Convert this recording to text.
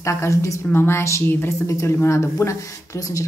Dacă ajungeți prin Mamaia și vreți să beți o limonadă bună, trebuie să încercați.